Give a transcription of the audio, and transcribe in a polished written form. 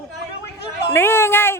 นี่ไง